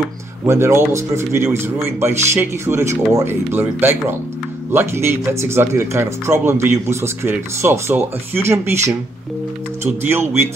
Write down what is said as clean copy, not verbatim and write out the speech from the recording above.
When that almost perfect video is ruined by shaky footage or a blurry background. Luckily, that's exactly the kind of problem VideoBoost was created to solve. So a huge ambition to deal with